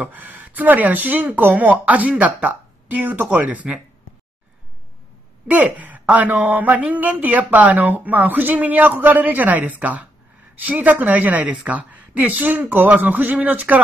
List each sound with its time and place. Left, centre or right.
0.0 s speech: right
5.5 s speech: right